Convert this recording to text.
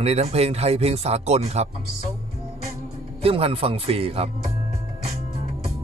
ในทั้งเพลงไทยเพลงสากลครับ ที่สำคัญฟังฟรีครับ